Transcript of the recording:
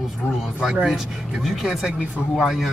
Rules. Like, bitch, if you can't take me for who I am,